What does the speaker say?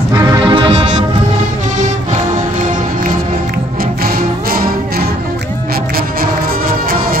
Mira, mira cómo le hacen, mira, mira.